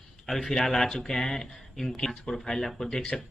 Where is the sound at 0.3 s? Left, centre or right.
Centre.